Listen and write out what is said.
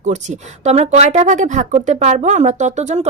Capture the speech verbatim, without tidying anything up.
করছি। তো আমরা কয়টা ভাগে ভাগ করতে পারবো, আমরা ততজন।